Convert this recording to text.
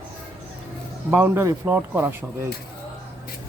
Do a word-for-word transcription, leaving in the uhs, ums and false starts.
Boundary plot করা সব। এই।